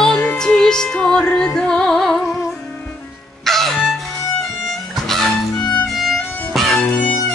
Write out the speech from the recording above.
Non ti scordar.